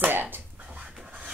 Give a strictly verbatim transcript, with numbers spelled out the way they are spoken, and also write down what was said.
Set.